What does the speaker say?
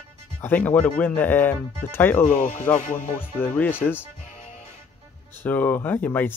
I think I'm going to win the title though, because I've won most of the races. So you might